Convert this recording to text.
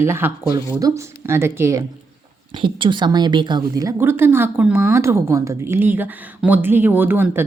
ಹಾಕ್ಕೊಳ್ಬೋದು. ಅದಕ್ಕೆ ಹೆಚ್ಚು ಸಮಯ ಬೇಕಾಗುವುದಿಲ್ಲ. ಗುರುತನ್ನು ಹಾಕ್ಕೊಂಡು ಮಾತ್ರ ಹೋಗುವಂಥದ್ದು. ಇಲ್ಲಿ ಈಗ ಮೊದಲಿಗೆ ಓದುವಂಥದ್ದು.